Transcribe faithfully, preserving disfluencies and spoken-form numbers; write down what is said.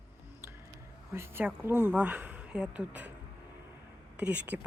Ось ця клумба, я тут трішки.